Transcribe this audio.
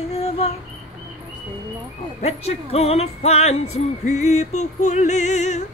River. I bet you're gonna find some people who live.